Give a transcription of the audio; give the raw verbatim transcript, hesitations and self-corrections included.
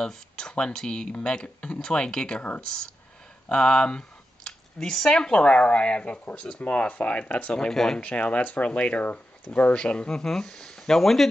Of twenty mega, twenty gigahertz. Um, the sampler hour I have, of course, is modified. That's only Okay. one channel. That's for a later version. Mm-hmm. Now, when did